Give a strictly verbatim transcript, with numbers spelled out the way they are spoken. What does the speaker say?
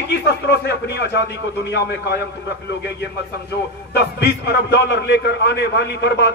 शस्त्रों से अपनी आजादी को दुनिया में कायम तुम रख लोगे, ये मत समझो। दस बीस अरब डॉलर लेकर आने वाली बर्बाद।